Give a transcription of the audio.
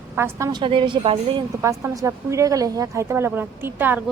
Pasta মশলা দিয়ে বেশি বাজলে কিন্তু পাস্তা মশলা পুড়ে গেলে হ্যাঁ খাইতে পারলে না, তিতা আর।